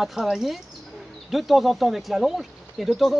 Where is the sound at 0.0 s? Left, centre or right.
Centre.